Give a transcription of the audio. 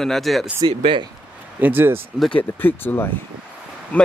And I just had to sit back and just look at the picture like,